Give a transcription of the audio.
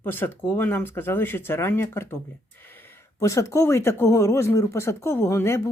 Посадкова, нам сказали, що це рання картопля. Посадкової такого розміру посадкового не було.